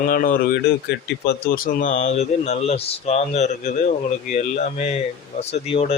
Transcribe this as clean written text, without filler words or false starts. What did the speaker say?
ஸ்ட்ராங்கான ஒரு வீடு. கட்டி 10 வருஷம் தான் ஆகுது. நல்ல ஸ்ட்ராங்காக இருக்குது. உங்களுக்கு எல்லாமே வசதியோடு.